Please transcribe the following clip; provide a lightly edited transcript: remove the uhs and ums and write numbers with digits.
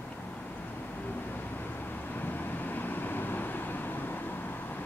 (no speech)